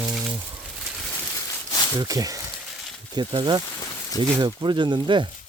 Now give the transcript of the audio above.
이렇게 했다가 여기서 부러졌는데.